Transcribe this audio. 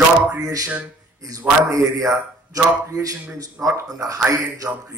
Job creation is one area. Job creation means not on the high-end job creation.